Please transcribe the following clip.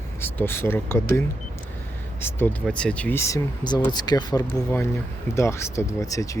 141, 128 заводське фарбування, дах 128.